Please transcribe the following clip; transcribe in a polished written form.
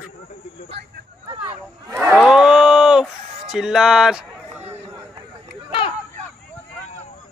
ও চিল্লার।